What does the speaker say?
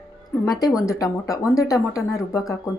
ಮತ್ತು ಒಂದು ಟೊಮೊಟೊನ ರುಬ್ಬಕ್ಕೆ ಹಾಕ್ಕೊತೀನಿ.